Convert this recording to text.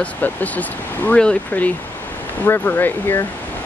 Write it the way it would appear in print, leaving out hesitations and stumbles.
But this is really pretty river right here.